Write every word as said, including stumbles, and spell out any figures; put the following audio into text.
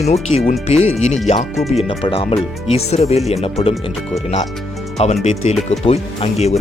நோக்கி, உன் பேர் இனி யாக்கோபு எண்ணப்படாமல் இஸ்ரவேல் எண்ணப்படும் என்று கூறினார். அவன் பெத்தேலுக்கு போய் அங்கே ஒரு